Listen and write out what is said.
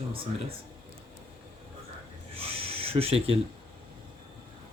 Mısın biraz? Şu şekil.